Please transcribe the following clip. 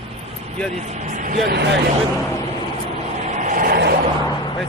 เหยื่อที่ใช้ก็เป็นไป